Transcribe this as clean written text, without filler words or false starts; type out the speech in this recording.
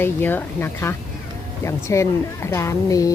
เยอะนะคะ อย่างเช่นร้านนี้